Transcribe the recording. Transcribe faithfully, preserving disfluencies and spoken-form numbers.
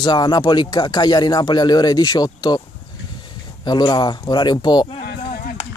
Napoli, Cagliari Napoli alle ore diciotto. Allora orario un po'